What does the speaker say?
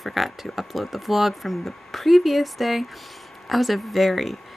Forgot to upload the vlog from the previous day. I was a very,